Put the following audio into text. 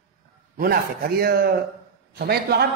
Munafik. Kagiya so maito a